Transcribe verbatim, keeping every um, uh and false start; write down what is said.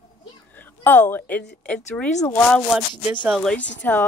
Oh, it's, it's the reason why I'm watching this uh, Lazy Town.